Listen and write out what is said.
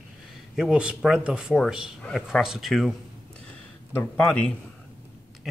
It will spread the force across the body.